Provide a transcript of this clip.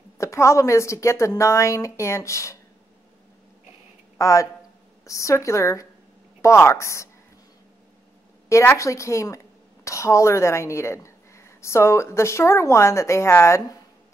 The problem is to get the 9-inch circular box, it actually came taller than I needed. So the shorter one that they had